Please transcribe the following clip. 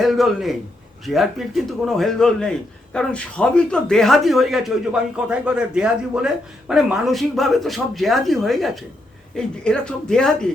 হেলদোল নেই, জিআরপির কিন্তু কোনো হেলদোল নেই, কারণ সবই তো দেহাদি হয়ে গেছে। ওই যে আমি কথায় কথায় দেহাদি বলে, মানে মানসিকভাবে তো সব জেহাদি হয়ে গেছে, এরা সব দেহাদি।